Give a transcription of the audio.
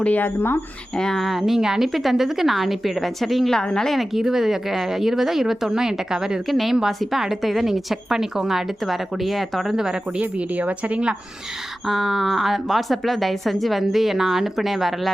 முடியாதுமா. நீங்கள் அனுப்பி தந்ததுக்கு நான் அனுப்பிடுவேன், சரிங்களா? அதனால் எனக்கு 20 21 என்கிட்ட கவர் இருக்குது. நேம் வாசிப்பேன். அடுத்த இதை நீங்கள் செக் பண்ணிக்கோங்க, அடுத்து வரக்கூடிய தொடர்ந்து வரக்கூடிய வீடியோவை, சரிங்களா? வாட்ஸ்அப்பில் தயவு செஞ்சு வந்து நான் அனுப்புனேன் வரல.